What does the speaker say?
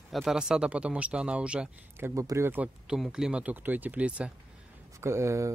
Эта рассада, потому что она уже как бы привыкла к тому климату, к той теплице,